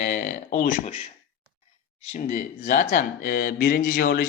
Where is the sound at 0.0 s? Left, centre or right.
Left.